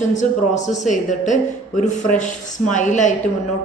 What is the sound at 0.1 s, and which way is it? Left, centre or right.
A man's voice, left.